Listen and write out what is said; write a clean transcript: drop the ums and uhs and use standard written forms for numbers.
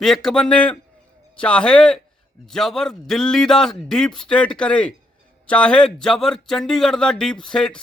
وی اک بنے چاہے جبر دلی دا ڈیپ سٹیٹ کرے، چاہے جبر چنڈی گڑھ دا ڈیپ